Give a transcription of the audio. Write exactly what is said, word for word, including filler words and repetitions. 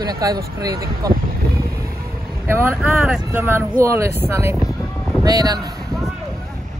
Kaivoskriitikko. Ja mä oon äärettömän huolissani meidän.